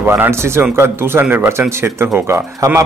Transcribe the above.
वाराणसी से उनका दूसरा निर्वाचन क्षेत्र होगा। हम।